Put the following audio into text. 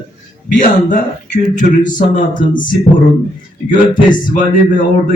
Bir anda kültürün, sanatın, sporun, Göl Festivali ve orada.